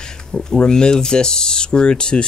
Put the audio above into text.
Remove this screw to